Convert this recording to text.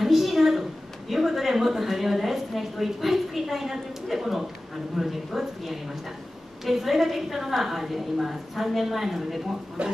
寂しいなということで、もっと春山大好きな人をいっぱい作りたいなということで、このプロジェクトを作り上げました。で、それができたのが、じゃあ今3年前なので、今年。